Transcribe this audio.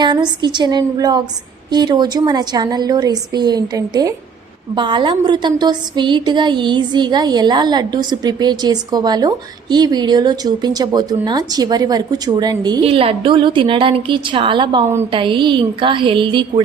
Anu's kitchen and vlogs. ఈరోజు మన ఛానల్లో రెసిపీ ఏంటంటే బాలామృతంతో స్వీట్గా ఈజీగా ఎలా లడ్డూస్ ప్రిపేర్ చేసుకోవాలో ఈ వీడియోలో చూపించబోతున్నా. చివరి వరకు చూడండి. ఈ లడ్డూలు తినడానికి చాలా బాగుంటాయి, ఇంకా హెల్దీ కూడా.